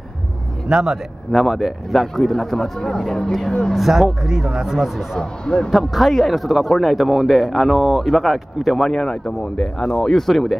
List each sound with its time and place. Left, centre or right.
0.7 s a man's voice: centre
1.3 s speech: centre
3.7 s speech: centre
5.2 s speech: centre
5.7 s speech: centre